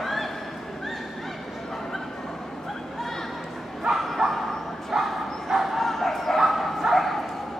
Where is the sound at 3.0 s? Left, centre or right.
Centre.